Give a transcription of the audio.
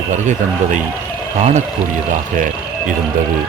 வருகை தந்ததை காணக்கூடியதாக இருந்தது.